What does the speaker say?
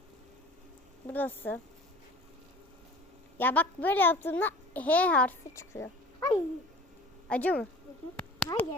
Burası. Ya bak, böyle yaptığımda H harfi çıkıyor. Ay. Acı mı? Hayır.